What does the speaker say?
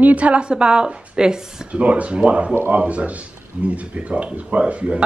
Can you tell us about this? Do you know what? It's one. I've got others I just need to pick up. There's quite a few.